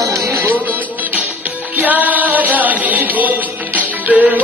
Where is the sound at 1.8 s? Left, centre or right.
Right.